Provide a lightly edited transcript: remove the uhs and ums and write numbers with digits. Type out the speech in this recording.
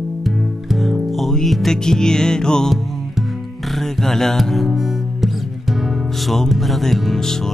Hoy te quiero regalar sombra de un sol.